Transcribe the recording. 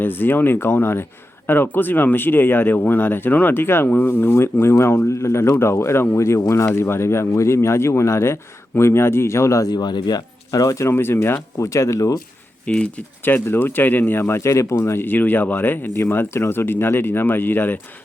ဈေးရောင်းနေကောင်းလာတယ်အဲ့တော့ကိုယ့်ဆီမှာမရှိတဲ့အရာတွေဝင်လာတယ်ကျွန်တော်တို့အဓိကငွေဝင်အောင်လုပ်တာကိုအဲ့တော့ငွေတွေဝင်လာစေပါတယ်ဗျ။ငွေတွေအများကြီးဝင်လာတယ်ငွေအများကြီးရောက်လာစေပါတယ်ဗျ။အဲ့တော့ကျွန်တော်မိတ်ဆွေများကိုကြိုက်တယ်လို့ဒီကြိုက်တယ်လို့ကြိုက်တဲ့နေရာမှာကြိုက်တဲ့ပုံစံရေးလို့ရပါတယ်ဒီမှာကျွန်တော်ဆိုဒီနားလေးဒီနားမှာရေးထားတယ်။